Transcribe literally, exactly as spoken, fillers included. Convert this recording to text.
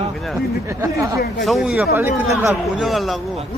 그냥 성웅이가 빨리 끝내려고 운영하려고.